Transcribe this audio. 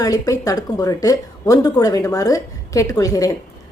அழிப்பை தடுக்கும் பொருட்டு ஒன்று கூட வேண்டுமாறு கேட்டுக்கொள்கிறேன்.